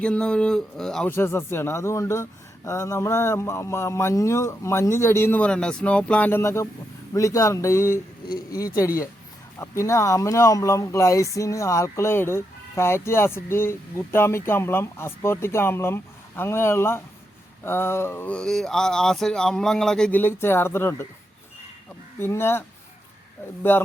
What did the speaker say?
ഒരു ഔഷധ സസ്യമാണ്. അതുകൊണ്ട് നമ്മുടെ മഞ്ഞ് ചെടി എന്ന് പറയുന്നത് സ്നോ പ്ലാന്റ് എന്നൊക്കെ വിളിക്കാറുണ്ട് ഈ ചെടിയെ. പിന്നെ amino അമ്ലം, glycine, alkaloid, fatty acid, glutamic അമ്ലം, അസ്പോർട്ടിക് അമ്ലം, അങ്ങനെയുള്ള അമ്ലങ്ങളൊക്കെ ഇതിൽ ചേർത്തിട്ടുണ്ട്. പിന്നെ.